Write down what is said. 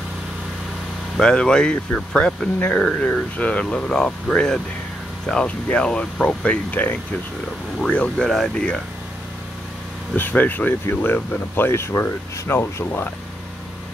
By the way, if you're prepping there, there's a living off grid. 1,000 gallon propane tank is a real good idea, especially if you live in a place where it snows a lot.